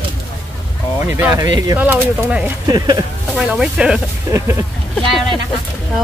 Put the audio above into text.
อ๋อเห็นไปอะไรพี่อยู่ แล้วเราอยู่ตรงไหน ทำไมเราไม่เจอ ยายอะไรนะคะ